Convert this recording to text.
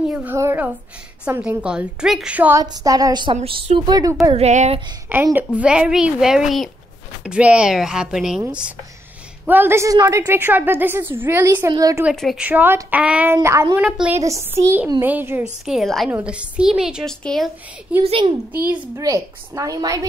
You've heard of something called trick shots that are some super duper rare and very, very rare happenings. Well, this is not a trick shot, but this is really similar to a trick shot, and I'm gonna play the C major scale. I know, the C major scale using these bricks. Now you might be